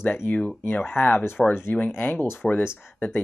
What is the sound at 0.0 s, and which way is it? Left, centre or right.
Speech, left.